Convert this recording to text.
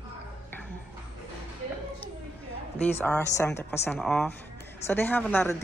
These are 70% off. So they have a lot of